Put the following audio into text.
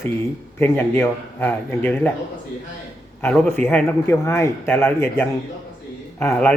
ษีเพียงอย่างเดียวอย่างเดียวนี่แหละ ลดภาษีให้ ลดภาษีให้นักท่องเที่ยวให้ แต่รายละเอียดยัง ลดภาษี ราย